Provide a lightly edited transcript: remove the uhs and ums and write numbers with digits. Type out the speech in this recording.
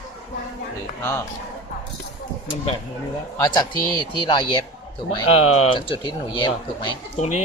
หรืออ๋อ มันแบ่งตรงนี้แล้ว อ๋อจากที่รอยเย็บถูกไหม เอ่อ จากจุดที่หนูเย็บถูกไหม ตรงนี้